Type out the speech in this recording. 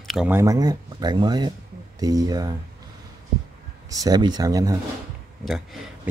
Còn may mắn á, bạc đạn mới á, thì sẽ bị xào nhanh hơn. Rồi.